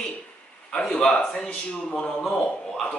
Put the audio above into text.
あるいは先週ものの後。